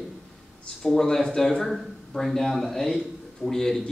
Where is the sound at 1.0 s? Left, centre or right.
Centre.